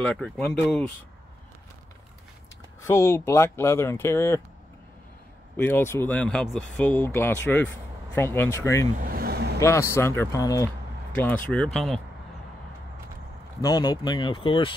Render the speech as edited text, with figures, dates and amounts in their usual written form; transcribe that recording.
Electric windows, full black leather interior. We also then have the full glass roof, front windscreen, glass center panel, glass rear panel. Non-opening, of course.